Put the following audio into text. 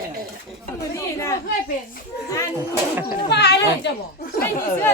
มื้อนี้นะ เคยเป็น อัน ป้าเลยจะบอกไม่มีเสื้อ